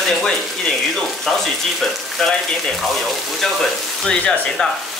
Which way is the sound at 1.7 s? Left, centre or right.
Centre.